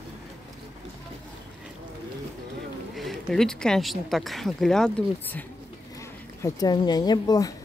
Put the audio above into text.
Люди, конечно, так оглядываются. Хотя у меня не было.